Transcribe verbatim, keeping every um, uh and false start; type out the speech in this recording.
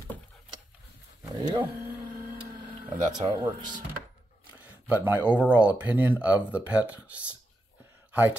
There you go. And that's how it works. But my overall opinion of the Pet High